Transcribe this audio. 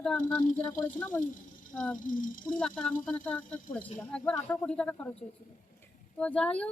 আমরা নিজেরা করেছিলাম, ওই 20 লাখ টাকার মতন একটা করেছিলাম। একবার 18 কোটি টাকা খরচ হয়েছিল। তো যাই হোক।